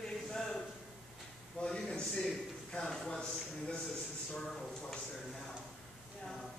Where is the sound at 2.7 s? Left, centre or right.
Centre.